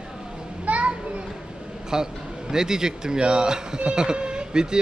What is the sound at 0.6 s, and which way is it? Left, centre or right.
Children playing, right.